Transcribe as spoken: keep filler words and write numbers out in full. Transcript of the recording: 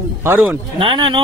હારૂન. ના ના.